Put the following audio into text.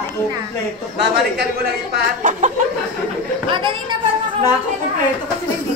Kompleto. Babalikan ko lang ipati. Ah, dali na para makauwi ka na. Nakukumpleto kasi hindi.